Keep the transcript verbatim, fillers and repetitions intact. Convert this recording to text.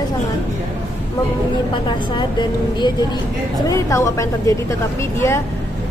Sangat menyimpan rasa dan dia jadi sebenarnya dia tahu apa yang terjadi, tetapi dia.